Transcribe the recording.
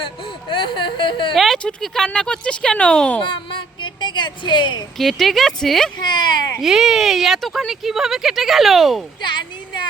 এই ছুটকি, কান্না করছিস কেন? মামা কেটে গেছে। কেটে গেছে? হ্যাঁ। এ এতখানি কিভাবে কেটে গেল? জানি না।